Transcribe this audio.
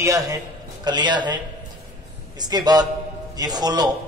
हैं, कलियां हैं। इसके बाद ये फूलों।